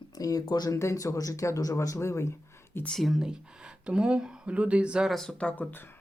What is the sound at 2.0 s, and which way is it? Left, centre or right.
Speech, left.